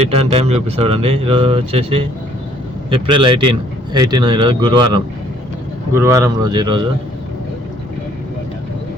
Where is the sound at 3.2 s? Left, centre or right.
Centre.